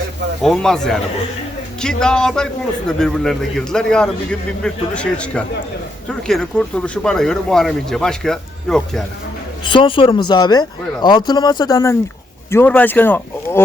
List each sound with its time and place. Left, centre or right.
0.4 s a man's voice: centre
9.6 s a man's voice: left